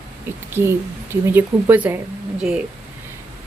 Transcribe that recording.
इतकी ती म्हणजे खूपच आहे म्हणजे.